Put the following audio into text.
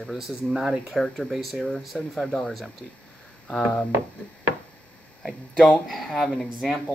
This is not a character-based saber. $75 empty. I don't have an example.